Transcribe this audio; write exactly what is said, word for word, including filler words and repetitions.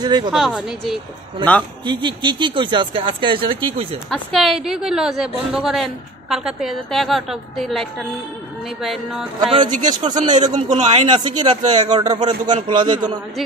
হ্যাঁ হ্যাঁ, নিজেই। না, কি কি কি কি কইছে আজকে? আজকে এসে কি কইছে? আজকে এটাই কইলো যে বন্ধ করেন, কালকাতে যাতে এগারোটা অব্দি লাইটটা নিবাই। আপনারা জিজ্ঞেস করছেন না এরকম কোনো আইন আছে কি রাত্রে এগারোটার পরে দোকান খোলা যেত না?